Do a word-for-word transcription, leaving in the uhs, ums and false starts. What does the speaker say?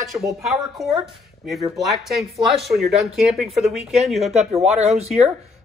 Detachable power cord. We have your black tank flush. So when you're done camping for the weekend, you hook up your water hose here.